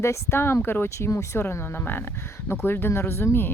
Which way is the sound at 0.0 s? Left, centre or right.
Left.